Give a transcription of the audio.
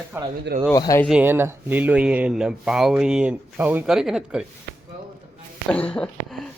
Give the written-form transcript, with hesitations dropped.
ખાડા મિત્રો, તો હાજી એના લીલો અહીંયા ભાવ અહીંયા ભાવ કરે કે નથી કરી?